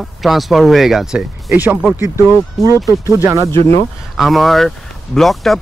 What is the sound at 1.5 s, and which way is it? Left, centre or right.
Speech, centre.